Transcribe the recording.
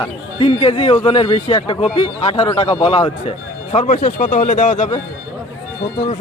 3 KG ওজনের বেশি একটা কপি 18 টাকা বলা হচ্ছে। সর্বশেষ কত হলে দেওয়া যাবে? 1700।